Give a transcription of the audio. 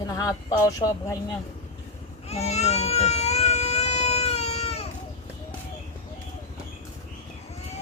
হাত পাও সব ঘাইমা মানে ইয়ে হয়ে গেছে।